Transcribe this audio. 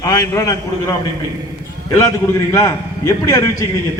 1000 ரூபாய் நாங்க கொடுக்குறோம் அப்படின்னு எல்லாத்துக்கும் கொடுக்குறீங்களா? எப்படி அறிவிச்சீங்க நீங்க?